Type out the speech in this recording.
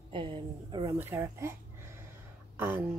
Aromatherapy, and